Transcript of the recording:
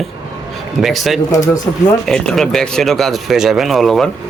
Back side কাজ আছে আপনার। এটা আপনার ব্যাক সাইডও কাজ পেয়ে যাবেন অল ওভার।